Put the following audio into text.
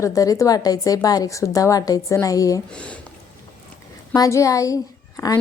दरदरीत वाटायचं आहे, बारीकसुद्धा वाटायचं नाही आहे. माझी आई आणि.